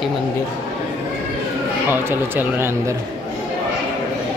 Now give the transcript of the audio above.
मंदिर। और चलो चल रहे हैं अंदर।